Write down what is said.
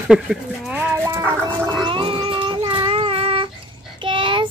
Lela, lela.